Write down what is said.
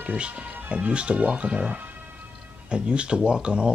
And used to walk on all.